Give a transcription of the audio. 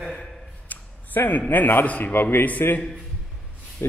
Isso não é nada, filho. O bagulho aí você